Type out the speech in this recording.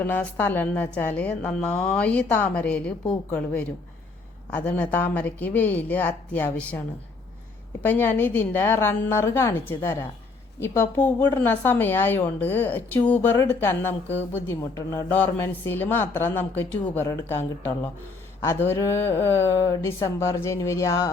സ്ഥലം എന്ന് വെച്ചാൽ നന്നായി താമരയിൽ പൂക്കൾ വരും. അതാണ് താമരയ്ക്ക് വെയിൽ അത്യാവശ്യമാണ്. ഇപ്പം ഞാൻ ഇതിന്റെ റണ്ണർ കാണിച്ചു തരാം. ഇപ്പം പൂവിടുന്ന സമയമായതുകൊണ്ട് ട്യൂബർ എടുക്കാൻ നമുക്ക് ബുദ്ധിമുട്ടുണ്ട്. ഡോർമെൻസിയിൽ മാത്രം നമുക്ക് ട്യൂബർ എടുക്കാൻ കിട്ടുള്ളൂ. അതൊരു ഡിസംബർ ജനുവരി ആ.